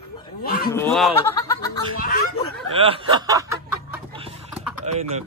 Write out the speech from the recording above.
Wow. Ay, naku.